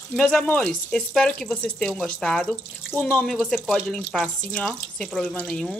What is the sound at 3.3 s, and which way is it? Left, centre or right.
Speech, centre.